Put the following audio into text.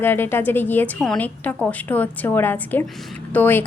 বাজারে টাজারে গিয়েছে, অনেকটা কষ্ট হচ্ছে ওর আজকে। তো।